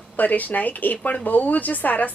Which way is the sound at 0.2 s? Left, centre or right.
Left.